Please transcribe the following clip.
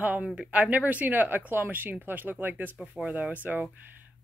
I've never seen a claw machine plush look like this before though, so.